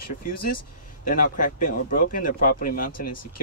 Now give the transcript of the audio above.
Extra fuses. They're not cracked, bent, or broken. They're properly mounted and secure.